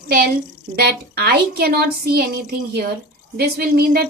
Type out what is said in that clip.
Tell that I cannot see anything here. This will mean that